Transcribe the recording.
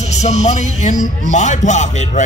Some money in my pocket right.